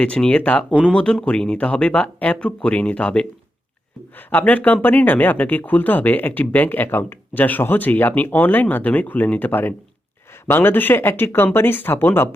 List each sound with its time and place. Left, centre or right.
0.0 s speech: left
4.3 s speech: left